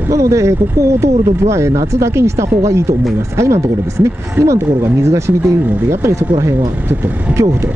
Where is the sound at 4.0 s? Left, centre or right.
Right.